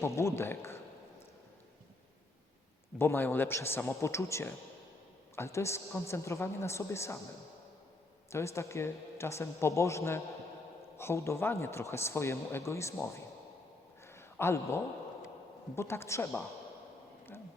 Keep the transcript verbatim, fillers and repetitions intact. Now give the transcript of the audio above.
Pobudek, bo mają lepsze samopoczucie, ale to jest koncentrowanie na sobie samym. To jest takie czasem pobożne hołdowanie trochę swojemu egoizmowi. Albo, bo tak trzeba.